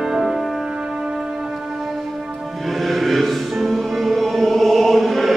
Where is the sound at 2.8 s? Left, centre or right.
Centre.